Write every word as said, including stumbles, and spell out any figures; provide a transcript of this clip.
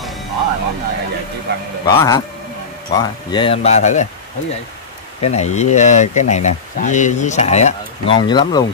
Bỏ rồi, bỏ rồi. Bỏ hả? Bỏ hả? Vậy anh ba thử đi. Thử vậy. Cái này với cái này nè, với, với xài á, ngon dữ lắm luôn.